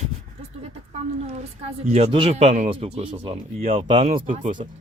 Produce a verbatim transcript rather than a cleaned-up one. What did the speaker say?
Просто ви так впевнено розказуєте, що Я дуже впевнено ви маєте дії. спілкуюся з вами. Я впевнено спілкуюся.